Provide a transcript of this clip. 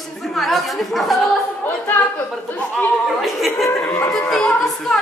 Інформація. Отак от. А тут ти її таскаєш.